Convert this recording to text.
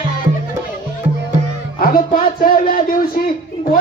अग पाचव्या दिवशी.